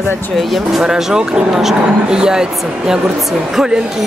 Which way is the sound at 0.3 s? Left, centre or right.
Centre.